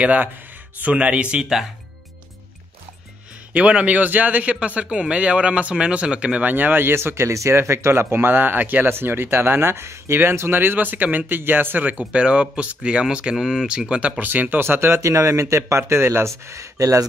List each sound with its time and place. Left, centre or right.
0.0 s speech: right
3.5 s speech: right
6.5 s speech: right; by 14.2 s centre
14.2 s speech: right
15.0 s speech: right
16.4 s speech: right